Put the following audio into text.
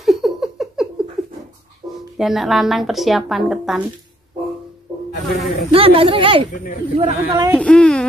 Ya anak lanang persiapan ketan. Nah, Mbak Sri, hei. Ora.